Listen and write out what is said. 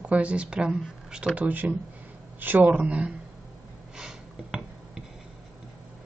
Такое здесь прям что-то очень черное.